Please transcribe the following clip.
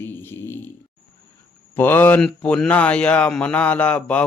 पण पुन्हा या मनाला.